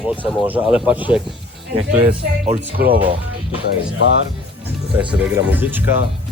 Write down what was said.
Owoce morza, ale patrzcie, jak to jest oldschoolowo. Tutaj jest bar, tutaj sobie gra muzyczka.